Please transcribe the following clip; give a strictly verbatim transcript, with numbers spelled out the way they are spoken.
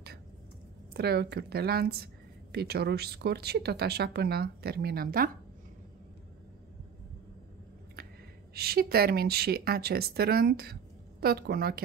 Trei ochiuri de lanț, picioruș scurt și tot așa până terminăm, da? Și termin și acest rând, tot cu un ochi.